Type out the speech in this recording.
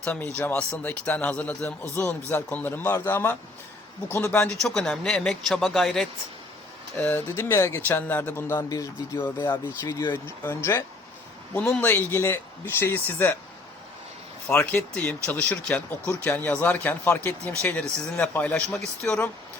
Anlatamayacağım. Aslında iki tane hazırladığım uzun güzel konularım vardı ama bu konu bence çok önemli. Emek, çaba, gayret. Dedim ya geçenlerde bundan bir video veya bir iki video önce. Bununla ilgili bir şeyi size fark ettiğim, çalışırken, okurken, yazarken fark ettiğim şeyleri sizinle paylaşmak istiyorum.